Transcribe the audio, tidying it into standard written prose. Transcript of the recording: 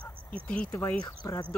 И три твоих продукта.